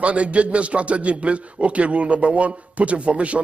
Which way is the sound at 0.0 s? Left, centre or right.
Right.